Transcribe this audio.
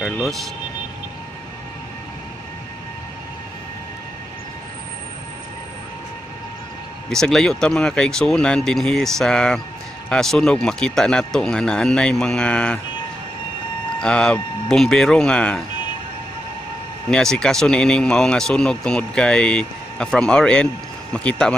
Carlos. Bisag layo ta mga kaigsuonan dinhi sa sunog, makita nato nga naanay mga bombero nga niasikaso niining mao nga sunog tungod kay from our end makita.